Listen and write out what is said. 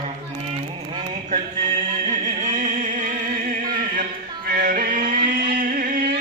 កជាតិវារី។